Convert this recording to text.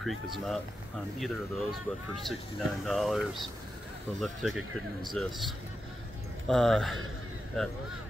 Creek is not on either of those, but for $69 for a lift ticket, couldn't resist. At